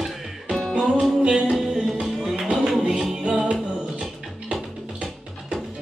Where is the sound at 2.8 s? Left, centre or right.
Centre.